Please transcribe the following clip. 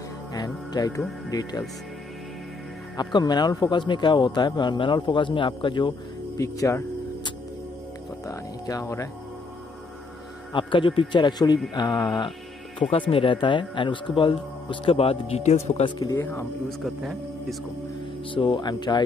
And try to details. आपका manual focus में क्या होता है, मैनुअल फोकस में आपका जो पिक्चर, पता नहीं क्या हो रहा है, आपका जो picture actually focus में रहता है एंड उसके बाद डिटेल्स फोकस के लिए हम यूज़ करते हैं इसको। So I am try.